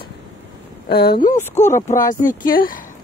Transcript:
Ну, скоро праздники.